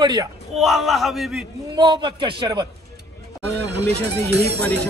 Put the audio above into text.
बढ़िया। वाल्लाह हबीबी, मोहब्बत का शरबत। हमेशा से यही परेशान।